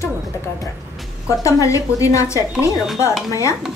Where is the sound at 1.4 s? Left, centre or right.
Left.